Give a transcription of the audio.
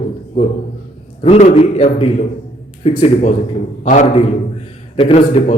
Good. రెండోది ఎఫ్డీలు, fixed డిపాజిట్లు, ఆర్డీలు, recurrence deposit.